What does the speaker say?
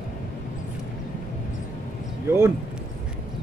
Yun.